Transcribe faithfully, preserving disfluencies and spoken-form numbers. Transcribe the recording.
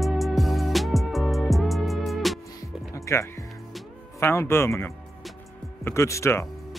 Okay, found Birmingham. A good start.